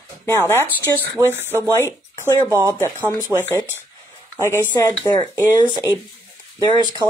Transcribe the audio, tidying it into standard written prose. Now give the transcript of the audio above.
Now that's just with the white clear bulb that comes with it. Like I said, there is color.